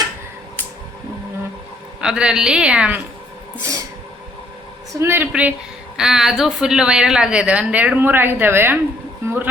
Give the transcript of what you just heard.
ಅದರಲ್ಲಿ ಸುಮ್ಮನೆ ಪ್ರಿ, ಅದು ಫುಲ್ ವೈರಲ್ ಆಗಿದೆ. ಒಂದು ಎರಡು ಮೂರು ಆಗಿದ್ದಾವೆ, ಮೂರು.